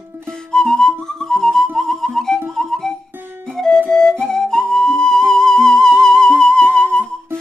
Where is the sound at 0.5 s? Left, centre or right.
Centre.